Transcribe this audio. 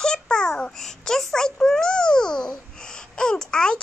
Hippo, just like me. And I